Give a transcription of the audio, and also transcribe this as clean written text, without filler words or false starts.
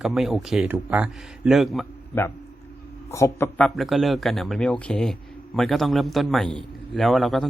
ก็ไม่โอเคถูกปะเลิกแบบ คบปั๊บๆแล้วก็เลิกกันอ่ะมันไม่โอเค มันก็ต้องเริ่มต้นใหม่ แล้วเราก็ต้อง